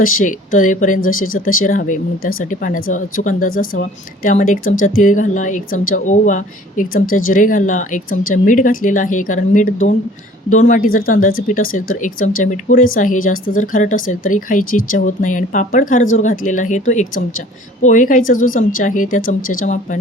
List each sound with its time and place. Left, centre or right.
0.0 s speech: left